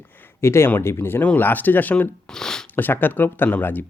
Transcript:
এটাই আমার ডেফিনেশন। এবং লাস্টে যার সঙ্গে সাক্ষাৎ করাবো তার নাম রাজীব।